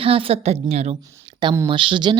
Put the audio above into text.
ಇತಿಹಾಸ ತಜ್ಞರು ತಮ್ಮ ಸೃಜನ.